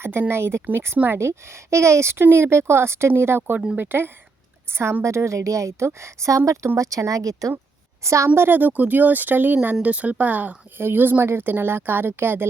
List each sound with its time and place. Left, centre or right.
0.0 s speech: right
1.5 s a woman's voice: right
8.0 s a woman's voice: right
8.4 s speech: right